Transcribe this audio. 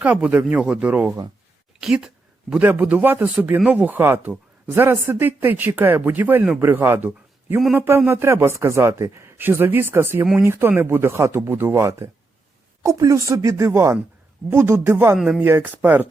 Буде в нього дорога. Кіт буде будувати собі нову хату. Зараз сидить та й чекає будівельну бригаду. Йому, напевно, треба сказати, що за Віскас йому ніхто не буде хату будувати. Куплю собі диван, буду диванним я експертом.